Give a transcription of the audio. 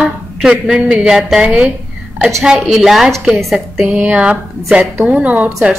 Treatment मिल जाता है, अच्छा इलाज कह सकते हैं आप जैतून और सरसों।